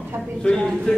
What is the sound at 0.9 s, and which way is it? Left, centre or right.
Speech, left.